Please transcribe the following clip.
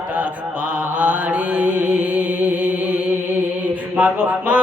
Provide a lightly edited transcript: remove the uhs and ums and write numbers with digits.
বাড়ি। মাগো।